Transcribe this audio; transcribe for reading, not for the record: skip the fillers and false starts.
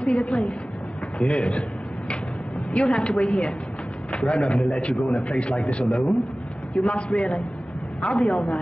See the place. Yes. You'll have to wait here. But I'm not going to let you go in a place like this alone. You must really. I'll be all right.